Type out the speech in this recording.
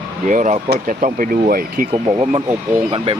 เดี๋ยวเราก็จะต้องไปดูไอ้ที่เขาบอกว่ามันอบโอ่งกันแบบ